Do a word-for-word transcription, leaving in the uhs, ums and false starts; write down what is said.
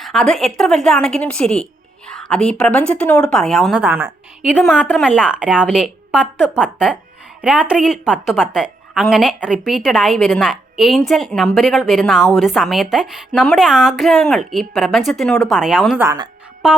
അത് എത്ര വലുതാണെങ്കിലും ശരി, അത് ഈ പ്രപഞ്ചത്തിനോട് പറയാവുന്നതാണ്. ഇത് മാത്രമല്ല, രാവിലെ പത്ത് പത്ത്, രാത്രിയിൽ പത്ത് പത്ത്, അങ്ങനെ റിപ്പീറ്റഡായി വരുന്ന ഏഞ്ചൽ നമ്പറുകൾ വരുന്ന ആ ഒരു സമയത്ത് നമ്മുടെ ആഗ്രഹങ്ങൾ ഈ പ്രപഞ്ചത്തിനോട് പറയാവുന്നതാണ്.